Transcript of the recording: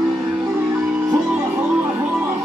Hola, hola, hola.